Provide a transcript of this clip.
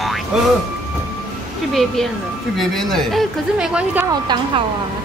去别边了。去别边了。哎，可是没关系，刚好挡好啊。